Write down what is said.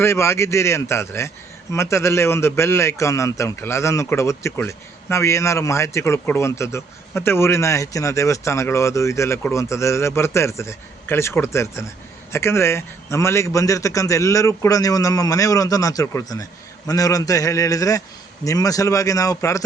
Subscribe ಆಗಿದ್ದೀರಿ ಅಂತಾದರೆ ಮತ್ತು ಅದಲ್ಲೇ ಒಂದು ಬೆಲ್ ಐಕಾನ್ ಅಂತ ಉಂಟಲ್ಲ, ಅದನ್ನು ಕೂಡ ಒತ್ತಿಕೊಳ್ಳಿ. ನಾವು ಏನಾದ್ರು ಮಾಹಿತಿಗಳು ಕೊಡುವಂಥದ್ದು ಮತ್ತು ಊರಿನ ಹೆಚ್ಚಿನ ದೇವಸ್ಥಾನಗಳು ಅದು ಇದೆಲ್ಲ ಕೊಡುವಂಥದ್ದು ಎಲ್ಲ ಬರ್ತಾ ಇರ್ತದೆ, ಕಳಿಸ್ಕೊಡ್ತಾ ಇರ್ತೇನೆ. ಯಾಕೆಂದರೆ ನಮ್ಮಲ್ಲಿಗೆ ಬಂದಿರತಕ್ಕಂಥ ಎಲ್ಲರೂ ಕೂಡ ನೀವು ನಮ್ಮ ಮನೆಯವರು ಅಂತ ನಾನು ತಿಳ್ಕೊಳ್ತೇನೆ. ಮನೆಯವರು ಅಂತ ಹೇಳಿದರೆ ನಿಮ್ಮ ಸಲುವಾಗಿ ನಾವು ಪ್ರಾರ್ಥನೆ.